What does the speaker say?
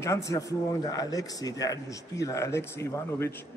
Ganz hervorragender Alexi, der Spieler, Alexi Ivanovic.